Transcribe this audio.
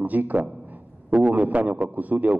Njika huo umefanywa kwa kusudi au.